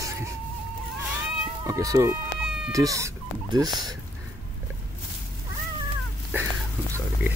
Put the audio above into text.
Okay, so this I'm sorry.